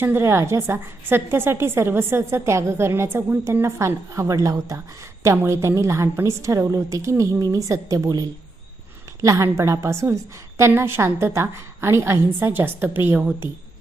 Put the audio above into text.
राजाचा सत्यासाठी सर्वस्वाचा त्याग करण्याचा गुण त्यांना फार आवडला होता. त्यामुळे त्यांनी लहानपणीच ठरवले होते की नेहमी मी सत्य बोलेल. लहानपणापासूनच त्यांना शांतता आणि अहिंसा जास्त प्रिय होती.